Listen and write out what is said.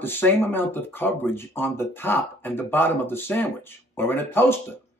The same amount of coverage on the top and the bottom of the sandwich, or in a toaster.